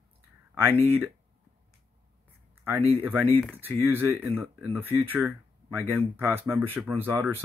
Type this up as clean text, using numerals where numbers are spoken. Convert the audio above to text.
If I need to use it in the future, my Game Pass membership runs out or something.